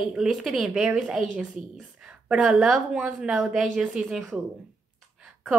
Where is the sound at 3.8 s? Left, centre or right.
Centre.